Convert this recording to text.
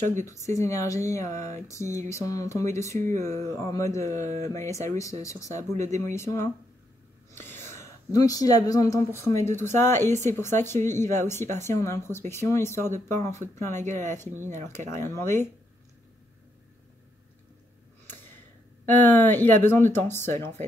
De toutes ces énergies qui lui sont tombées dessus en mode Miley Cyrus sur sa boule de démolition là. Donc il a besoin de temps pour se remettre de tout ça et c'est pour ça qu'il va aussi partir en introspection, histoire de pas en foutre plein la gueule à la féminine alors qu'elle a rien demandé. Il a besoin de temps seul en fait.